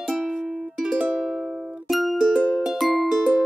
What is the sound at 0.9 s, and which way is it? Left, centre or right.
Music, right.